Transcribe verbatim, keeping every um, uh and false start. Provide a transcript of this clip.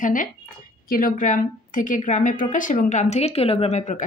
এখানে কিলোগ্রাম থেকে গ্রামে প্রকাশ এবং গ্রাম থেকে কিলোগ্রামে প্রকাশ।